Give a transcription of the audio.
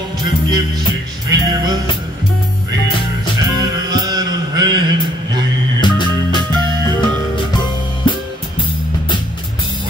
To Gypsy Fever, fear satellite renegade.